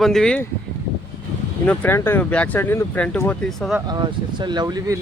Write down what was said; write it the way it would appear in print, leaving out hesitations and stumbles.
ಬಂದೀವಿ. ಇನ್ನು front back ಸೈಡ್ನಿಂದ ಫ್ರಂಟಿಗೆ ಹೋಗ್ತೀವಿ ಸದ. ಸಿರ್ಸಲ್ಲಿ ಲವ್ಲಿ ಬಿ.